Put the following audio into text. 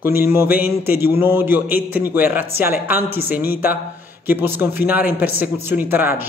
Con il movente di un odio etnico e razziale antisemita che può sconfinare in persecuzioni tragiche.